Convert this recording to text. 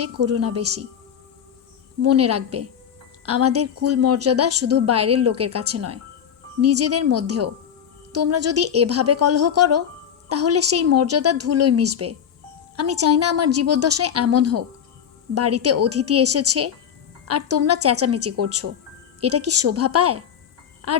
করুণা বেশি। মনে রাখবে, আমাদের কুল মর্যাদা শুধু বাইরের লোকের কাছে নয়, নিজেদের মধ্যেও। তোমরা যদি এভাবে কলহ করো তাহলে সেই মর্যাদা ধুলোয় মিশবে। আমি চাই না আমার জীবদ্দশায় এমন হোক। বাড়িতে অতিথি এসেছে আর তোমরা চেঁচামেচি করছো, এটা কি শোভা পায়? আর